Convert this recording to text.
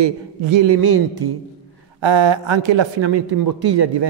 Gli elementi, anche l'affinamento in bottiglia diventa.